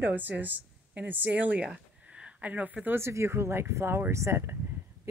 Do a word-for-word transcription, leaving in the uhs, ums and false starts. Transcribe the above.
Windows is an azalea. I don't know, for those of you who like flowers, that